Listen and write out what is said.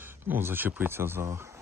Ну, зачепитися за.